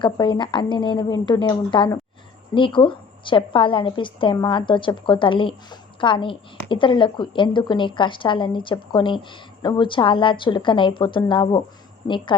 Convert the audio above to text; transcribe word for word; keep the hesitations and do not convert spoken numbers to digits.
పోయినా అన్నీ నేను వింటూనే ఉంటాను. నీకు చెప్పాలనిపిస్తే మాతో చెప్పుకో తల్లి. కానీ ఇతరులకు ఎందుకు నీ కష్టాలన్నీ చెప్పుకొని నువ్వు చాలా చులకనైపోతున్నావు. నీ.